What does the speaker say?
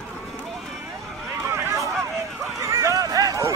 Oh.